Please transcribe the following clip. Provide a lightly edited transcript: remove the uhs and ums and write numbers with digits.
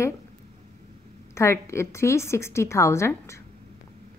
360,000।